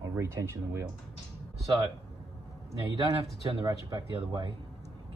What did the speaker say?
I'll retension the wheel. So now you don't have to turn the ratchet back the other way.